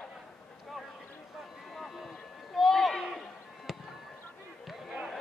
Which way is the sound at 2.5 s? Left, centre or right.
Centre.